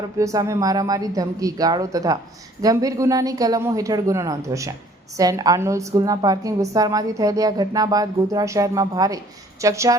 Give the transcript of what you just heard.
આરોપીઓ સામે મારામારી, ધમકી, ગાળો તથા ગંભીર ગુનાની કલમો હેઠળ ગુનો નોંધ્યો છે. સેન્ટ આર્નોલ્ડ સ્કૂલના પાર્કિંગ વિસ્તારમાંથી થયેલી આ ઘટના બાદ ગોધરા શહેરમાં ભારે ચકચાર.